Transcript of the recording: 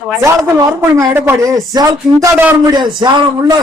சேலத்தில் வர முடியுமா எடப்பாடி? சேலத்து இந்த வர முடியாது. சேலம் உள்ள.